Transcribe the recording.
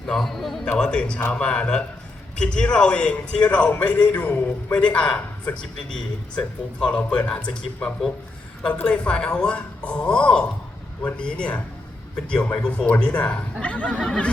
เนาะแต่ว่าตื่นเช้ามาแล้วผิดที่เราเองที่เราไม่ได้ดูไม่ได้อ่านสคริปต์ดีๆ เสร็จปุ๊บพอเราเปิดอ่านสคริปต์มาปุ๊บเราก็เลยไฟเอาว่า อ๋อ วันนี้เนี่ยเป็นเดี่ยวไมโครโฟนนี่นะ